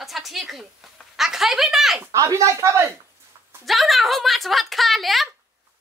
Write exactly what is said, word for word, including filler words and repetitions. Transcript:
अच्छा ठीक है। आ खैबै नहीं? अभी नहीं खेबै। जाउ ना हो माछ भात खा लेब।